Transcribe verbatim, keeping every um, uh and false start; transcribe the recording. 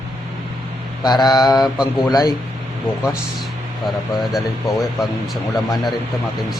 Para panggulay bukas. Para padalhin pa uwi, pang isang ulaman na rin ito mga.